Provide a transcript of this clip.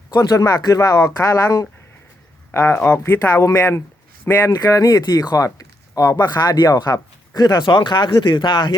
คนส่วนมากคิดว่าออกขาหลัง ออกผิดท่า บ่แม่น แม่นกรณีที่คลอดออกมาขาเดียวครับ คือถ้าสองขาคือถืกท่า